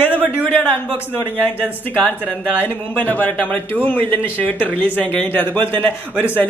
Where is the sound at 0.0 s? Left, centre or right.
Left.